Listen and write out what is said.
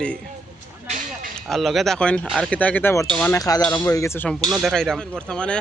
আর লগে থাকইন, আর কিতা কিতা বর্তমানে কাজ আরম্ভ অই গেছে সম্পূর্ণ দেখাইরাম। বর্তমানে।